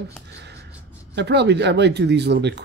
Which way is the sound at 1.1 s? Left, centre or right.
Right.